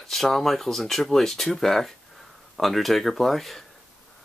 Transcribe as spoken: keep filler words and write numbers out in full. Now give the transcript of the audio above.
Shawn Michaels and Triple H two pack, Undertaker plaque.